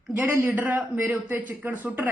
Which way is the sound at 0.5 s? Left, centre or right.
Right.